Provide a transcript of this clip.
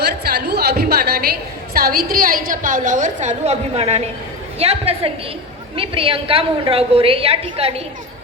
चालू अभिमानाने, सावित्री आईच्या पावलावर चालू अभिमानाने. या प्रसंगी मी प्रियंका मोहनराव गोरे या ठिकाणी.